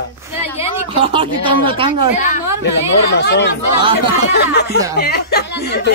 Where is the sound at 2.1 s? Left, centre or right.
Left.